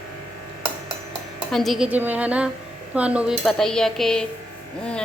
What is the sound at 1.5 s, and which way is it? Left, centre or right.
Speech, centre.